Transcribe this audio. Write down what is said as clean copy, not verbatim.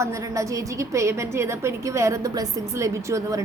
വന്നിട്ടുണ്ടാവും, ചേച്ചിക്ക് പേയ്മെൻറ്റ് ചെയ്തപ്പോൾ എനിക്ക് വേറെ എന്ത് ബ്ലെസ്സിങ്സ് ലഭിച്ചു എന്ന് പറഞ്ഞിട്ട്.